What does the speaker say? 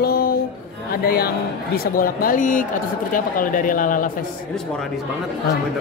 Ada yang bisa bolak-balik atau seperti apa kalau dari Lalala Fest? Ini sporadis banget.